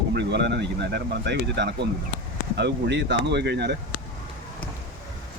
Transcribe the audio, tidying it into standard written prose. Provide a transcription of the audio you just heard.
നോക്കുമ്പോൾ ഇതുപോലെ തന്നെ നിൽക്കുന്നത്. എല്ലാവരും പറഞ്ഞ തൈ വെച്ചിട്ട് അനക്കമൊന്നുമില്ല. അത് കുഴി താന്നു പോയി കഴിഞ്ഞാൽ.